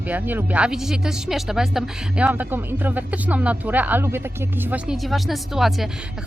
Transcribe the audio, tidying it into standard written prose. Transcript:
Nie lubię. A widzicie, to jest śmieszne, bo ja mam taką introwertyczną naturę, a lubię takie jakieś właśnie dziwaczne sytuacje. Jak